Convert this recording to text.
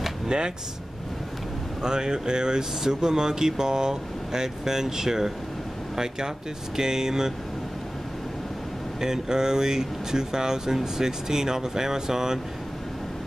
Next, there is Super Monkey Ball Adventure. I got this game in early 2016 off of Amazon.